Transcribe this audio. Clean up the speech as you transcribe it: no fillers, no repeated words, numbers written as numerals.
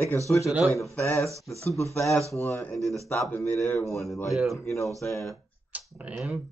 They can switch between the fast, the super fast one, and then the stop in midair one. And like, you know what I'm saying? Man.